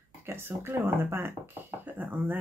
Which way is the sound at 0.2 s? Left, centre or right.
Right.